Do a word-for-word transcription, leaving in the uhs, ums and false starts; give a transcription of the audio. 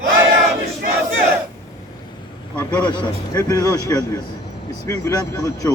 Dayanışması. Arkadaşlar, hepiniz hoş geldiniz. İsmim Bülent Kılıççıoğlu.